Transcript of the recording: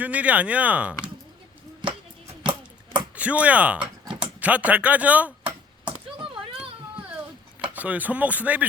쉬운 일이 아니야. 지호야, 잣 잘 까져? 조금 어려워요. 손목 스냅이.